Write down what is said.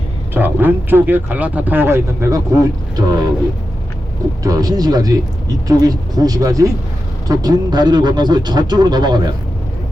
자, 왼쪽에 갈라타 타워가 있는 데가 신시가지, 이쪽이 구시가지, 저 긴 다리를 건너서 저쪽으로 넘어가면.